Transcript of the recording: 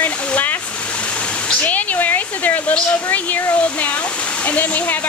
Last January, so they're a little over a year old now. And then we have